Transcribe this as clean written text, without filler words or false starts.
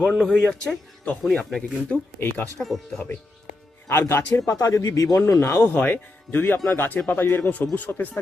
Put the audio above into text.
বিবর্ণ হয়ে যাচ্ছে, তখনই আপনাকে কিন্তু এই কাজটা করতে হবে। আর গাছের পাতা যদি বিবর্ণ নাও হয়, যদি আপনার গাছের পাতা যদি এরকম সবুজ সতেজ থাকে।